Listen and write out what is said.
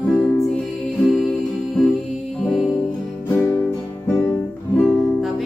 Tapi